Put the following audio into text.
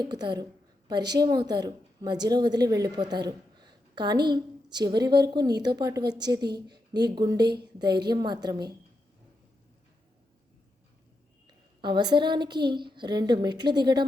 ఎక్కుతారు, పరిచయం అవుతారు, మధ్యలో వదిలి వెళ్ళిపోతారు. కానీ చివరి వరకు నీతో పాటు వచ్చేది నీ గుండె ధైర్యం మాత్రమే. అవసరానికి రెండు మెట్లు దిగడం.